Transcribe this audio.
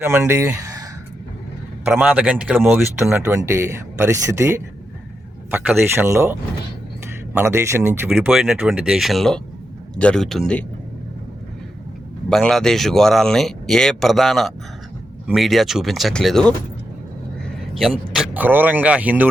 అండి, ప్రమాద గంటికలు మోగిస్తున్నటువంటి పరిస్థితి పక్క దేశంలో, మన దేశం నుంచి విడిపోయినటువంటి దేశంలో జరుగుతుంది. బంగ్లాదేశ్ ఘోరాల్ని ఏ ప్రధాన మీడియా చూపించట్లేదు. ఎంత క్రూరంగా హిందువులు.